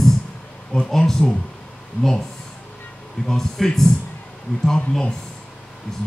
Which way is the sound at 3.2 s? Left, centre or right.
Centre.